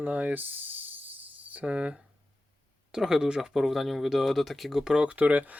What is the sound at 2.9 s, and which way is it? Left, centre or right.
Speech, centre.